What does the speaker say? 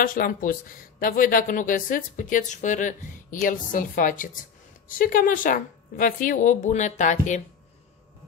Și l-am pus. Dar voi dacă nu găsiți, puteți și fără el să-l faceți. Și cam așa, va fi o bunătate.